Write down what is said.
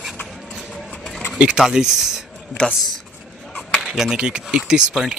41-10 यानी कि 31 पॉइंट।